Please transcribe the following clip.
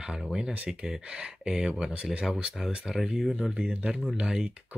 Halloween, así que bueno, si les ha gustado esta review, no olviden darme un like.